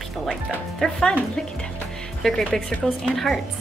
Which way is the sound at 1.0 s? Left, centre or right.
Centre.